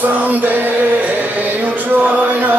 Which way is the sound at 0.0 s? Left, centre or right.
Right.